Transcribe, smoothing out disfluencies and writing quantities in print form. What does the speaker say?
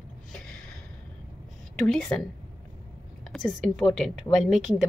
To listen. This is important while making the